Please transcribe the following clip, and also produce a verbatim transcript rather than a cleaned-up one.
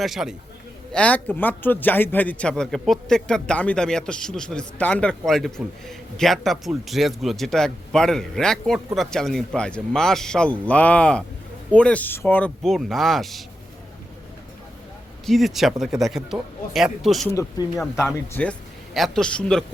শাড়ি একমাত্র জাহিদ ভাই দিচ্ছে আপনাদেরকে প্রত্যেকটা দামি দামি এত সুন্দর সুন্দর standard quality full গ্যাটা ফুল ড্রেসগুলো, যেটা একবারে রেকর্ড করা চ্যালেঞ্জিং প্রাইস। মাশাল্লাহ, ওরে সর্বনাশ, কি দিচ্ছে আপনাদেরকে দেখেন তো, এত সুন্দর প্রিমিয়াম দামি ড্রেস, এত সুন্দর।